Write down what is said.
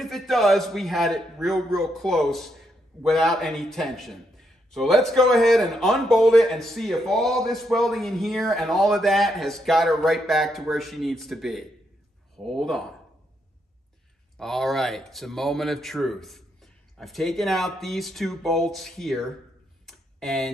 If it does, we had it real, real close without any tension. So let's go ahead and unbolt it and see if all this welding in here and all of that has got her right back to where she needs to be. Hold on. All right, it's a moment of truth. I've taken out these two bolts here, and